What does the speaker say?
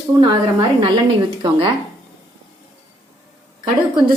Spoon ஆகிற மாதிரி நல்லெண்ணெய் ஊற்றிக்கோங்க. கடுகு கொஞ்சம்.